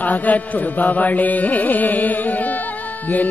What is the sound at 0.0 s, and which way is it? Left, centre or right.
Mantra, left.